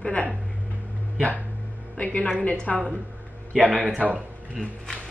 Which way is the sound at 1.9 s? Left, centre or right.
Left.